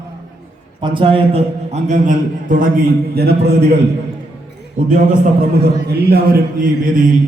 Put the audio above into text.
പഞ്ചായത്ത് അംഗങ്ങൾ തുടങ്ങി ജനപ്രതിനിധികൾ, ഉദ്യോഗസ്ഥ പ്രമുഖർ എല്ലാവരും ഈ വേദിയിൽ.